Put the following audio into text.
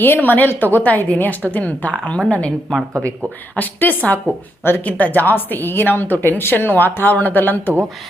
ಏನು ಮನೇಲಿ ತಗೋತಾ ಇದ್ದೀನಿ ಅಷ್ಟೊತ್ತಿನ ಅಮ್ಮನ ನೆನಪು ಮಾಡ್ಕೋಬೇಕು, ಅಷ್ಟೇ ಸಾಕು. ಅದಕ್ಕಿಂತ ಜಾಸ್ತಿ ಈಗಿನ ಒಂದು ಟೆನ್ಷನ್ ವಾತಾವರಣದಲ್ಲಂತೂ.